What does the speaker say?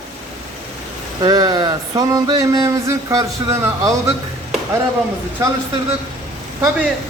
Sonunda emeğimizin karşılığını aldık. Arabamızı çalıştırdık. Tabi.